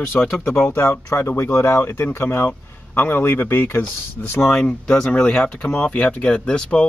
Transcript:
So I took the bolt out, tried to wiggle it out, it didn't come out. I'm going to leave it be because this line doesn't really have to come off. You have to get at this bolt.